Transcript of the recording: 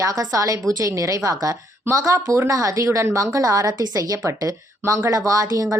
யாகசாலை பூஜை நிறைவாக மகா பூர்ணஹதியுடன் மங்கள ஆரத்தி செய்யப்பட்டு மங்கள வாத்தியங்கள்.